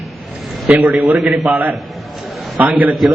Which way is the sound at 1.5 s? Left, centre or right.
Right.